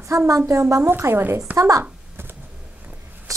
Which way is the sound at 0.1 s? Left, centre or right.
Right.